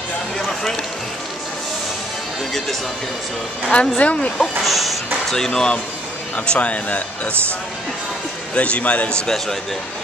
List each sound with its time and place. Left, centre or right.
0.4 s a sound: centre
3.7 s speech: centre
4.0 s speech: left
4.6 s a sound: centre
5.3 s speech: centre
8.5 s speech: left
9.2 s speech: centre